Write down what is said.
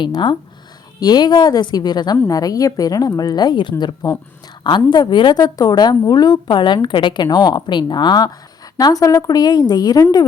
அப்படின்னா, ஏகாதசி விரதம் நிறைய பேர் நம்மள இருந்திருப்போம். அந்த விரதத்தோட முழு பலன் கிடைக்கணும் அப்படின்னா நான் சொல்லக்கூடிய இந்த இரண்டு